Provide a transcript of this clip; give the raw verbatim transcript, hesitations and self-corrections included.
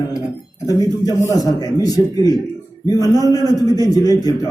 आता मी तुमच्या मुलासारखा आहे, मी शेतकरी आहे. मी म्हणणार नाही ना तुम्ही त्यांची लई ठेवता.